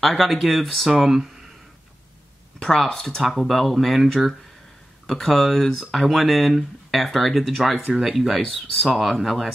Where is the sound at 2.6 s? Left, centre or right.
Centre.